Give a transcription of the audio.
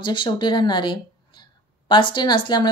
Object शेवटी राहणार आहे. पास्ट टेन्स असल्यामुळे.